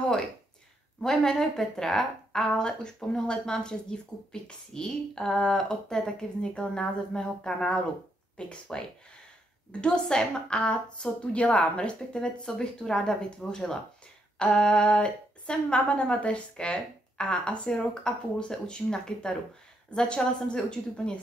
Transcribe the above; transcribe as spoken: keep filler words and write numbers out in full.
Ahoj, moje jméno je Petra, ale už po mnoho let mám přezdívku Pixie, od té taky vznikl název mého kanálu Pixway. Kdo jsem a co tu dělám, respektive co bych tu ráda vytvořila. Uh, jsem máma na mateřské a asi rok a půl se učím na kytaru. Začala jsem se učit úplně